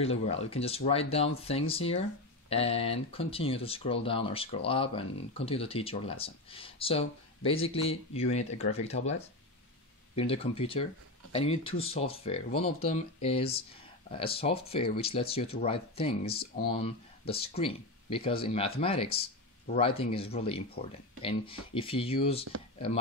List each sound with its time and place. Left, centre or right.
0.0 s speech: centre
10.1 s speech: centre